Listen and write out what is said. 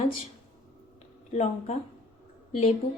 লঙ্কা, লেবু।